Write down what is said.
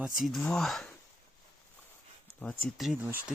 22, 23, 24.